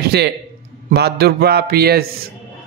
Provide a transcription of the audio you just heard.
से बहादुरपुरा PS।